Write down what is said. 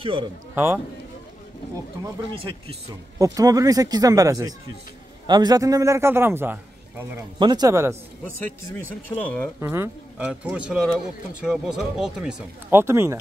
2,5. Ha. Optima 1800 so'm. Optima 1800 dan berasiz. 800. Обязательно nimalar qoldiramiz ha? Qoldiramiz. Buni necha berasiz? Bu 8000 so'm kilog'i. To'ychilarga, optimchilar bo'lsa 6000 so'm. 6000 dan.